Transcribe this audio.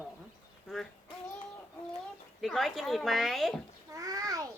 อมมา อันนี้ เด็กน้อยกินอีกไหม ไม่